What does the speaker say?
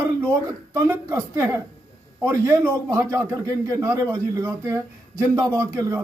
लोग तनक कसते हैं और ये लोग वहां जाकर के इनके नारेबाजी लगाते हैं, जिंदाबाद के लगाते।